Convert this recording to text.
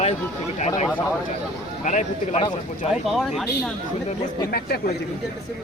বারুইপুর থেকে লাইভ সম্প্রচার, বারুইপুর থেকে লাইভ সম্প্রচার। সুন্দরবন একটা করেছে কিন্তু।